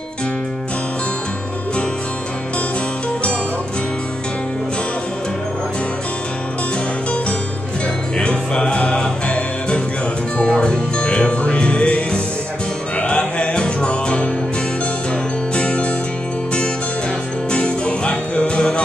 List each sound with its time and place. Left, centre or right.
8.2 s music: left
10.5 s music: left
15.5 s music: left
17.5 s music: left